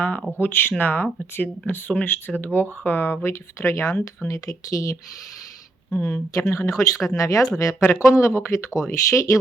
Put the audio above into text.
Гучна. Оці суміш цих двох видів троянд, вони такі, я б не хочу сказати нав'язливі, переконливо квіткові. Ще і